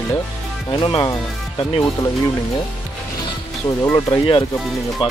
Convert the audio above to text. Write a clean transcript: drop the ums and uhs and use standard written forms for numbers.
நான் இன்னும் தண்ணி ஊற்றலை ஈவினிங்கு. ஸோ இது எவ்வளோ ட்ரையாக இருக்குது அப்படின்னு நீங்கள்.